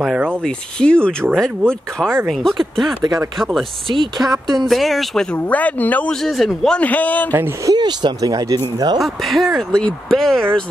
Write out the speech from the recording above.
Admire all these huge redwood carvings. Look at that. They got a couple of sea captains, bears with red noses in one hand. And here's something I didn't know. Apparently, bears